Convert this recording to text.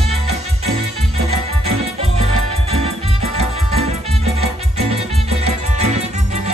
(no speech)